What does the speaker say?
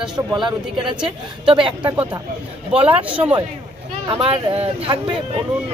রাষ্ট্র বলার অধিকার আছে। তবে একটা কথা বলার সময় আমার থাকবে।